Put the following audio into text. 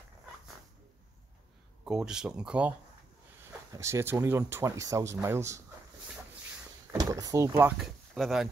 Gorgeous looking car. Like I say, it's only done 20,000 miles. It's got the full black leather.